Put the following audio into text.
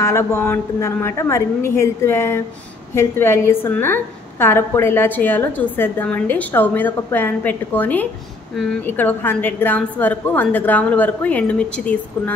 చాలా బాగుంటుంది అనమాట. మరిన్ని హెల్త్ వాల్యూస్ ఉన్న కారప్పొడి ఎలా చేయాలో చూసేద్దామండి. స్టవ్ మీద ఒక ప్యాన్ పెట్టుకొని ఇక్కడ ఒక 100 గ్రామ్స్ వరకు 100 గ్రాముల వరకు ఎండుమిర్చి తీసుకున్నాను.